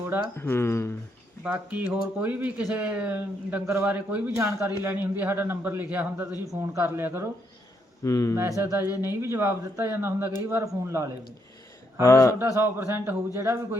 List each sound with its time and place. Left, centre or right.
0.3 s speech: left
1.5 s speech: centre
4.4 s speech: right
6.5 s speech: right
8.0 s speech: left
8.4 s speech: right
12.0 s speech: left
12.4 s speech: right